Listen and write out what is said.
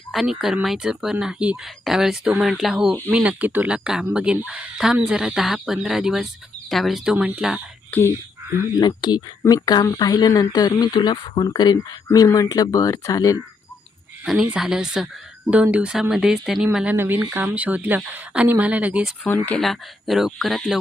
आणि करमायचं पण नाही. त्यावेळेस तो म्हटला, हो, मी नक्की तुला काम बघेन, थांब जरा 10-15 दिवस. त्यावेळेस तो म्हटला की नक्की मी काम पाहिल्यानंतर मी तुला फोन करेन. मी म्हटलं, बरं चालेल. आणि झालं असं, 2 दिवसामध्येच त्यांनी मला नवीन काम शोधलं आणि मला लगेच फोन केला. लवकरात लवकर.